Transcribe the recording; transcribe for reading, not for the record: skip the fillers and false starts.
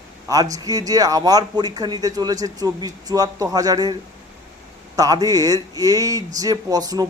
আজকে যে আবার পরীক্ষা নিতে চলেছে 74,000-এর, তাদের এই যে প্রশ্ন।